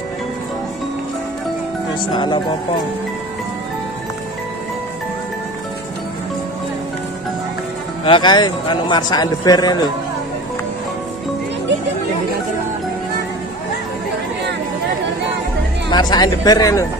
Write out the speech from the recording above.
Wis ana apa-apa. Lah kae anu Marsha and the Bear lho. Marsha and the Bear lho.